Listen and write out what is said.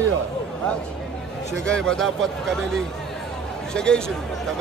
Aí, ó. Chega aí, vai dar uma foto pro cabelinho. Cheguei, Julinho.